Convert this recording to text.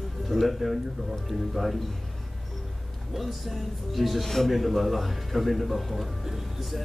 To let down your guard and invite Him in. Jesus, come into my life. Come into my heart.